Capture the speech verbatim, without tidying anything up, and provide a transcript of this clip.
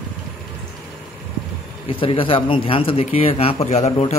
इस तरीके से आप लोग ध्यान से देखिए कहाँ पर ज़्यादा डॉट है।